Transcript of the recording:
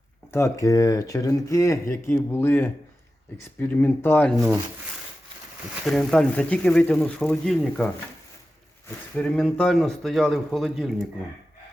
Так, черенки, які були експериментально, це тільки витягнув з холодильника. Експериментально стояли в холодильнику.